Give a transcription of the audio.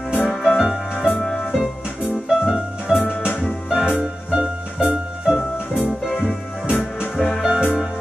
(no speech)